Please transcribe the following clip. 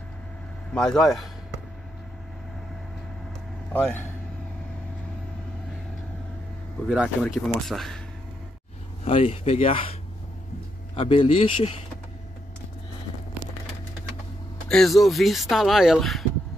Mas olha. Olha. Vou virar a câmera aqui pra mostrar. Aí, peguei a beliche. Resolvi instalar ela.